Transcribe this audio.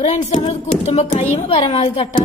Friends, നമ്മൾ കുത്തുമ്പോൾ കൈ പരമാവധി തട്ടാ.